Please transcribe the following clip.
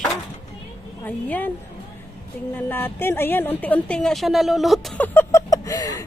Ayan. Tingnan natin. Ayan, unti-unti nga siya naluluto.